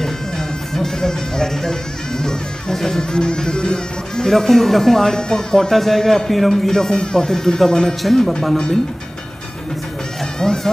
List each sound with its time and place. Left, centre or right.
0.7 s speech: centre
4.3 s a man's voice: centre
10.4 s a man's voice: centre